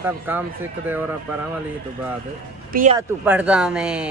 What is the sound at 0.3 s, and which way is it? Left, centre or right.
Speech, centre.